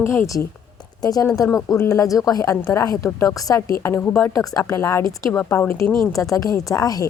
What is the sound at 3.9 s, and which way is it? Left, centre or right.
Speech, left.